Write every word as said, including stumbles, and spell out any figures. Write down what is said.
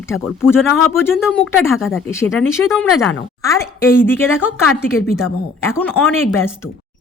ঠাকুর পুজো না হওয়া পর্যন্ত মুখটা ঢাকা থাকে, সেটা নিশ্চয়ই তোমরা জানো। আর এই দিকে দেখো কার্তিকের পিতামহ এখন অনেক ব্যস্ত।